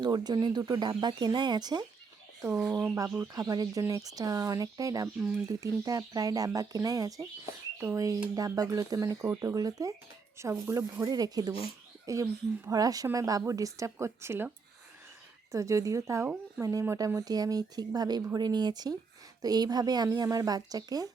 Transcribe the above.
ওর জন্য দুটো ডাব্বা কেনাই আছে। তো বাবুর খাবারের জন্য এক্সট্রা অনেকটাই দু তিনটা প্রায় ডাব্বা কেনাই আছে। তো এই ডাব্বাগুলোতে মানে কৌটোগুলোতে সবগুলো ভরে রেখে দেবো। এই যে ভরার সময় বাবু ডিস্টার্ব করছিল, তো যদিও তাও মানে মোটামুটি আমি ঠিকভাবেই ভরে নিয়েছি। তো এইভাবে আমি আমার বাচ্চাকে।